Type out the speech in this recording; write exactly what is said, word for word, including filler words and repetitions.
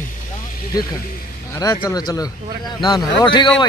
ठीक है। अरे चलो चलो, ना ना और ठीक है भाई।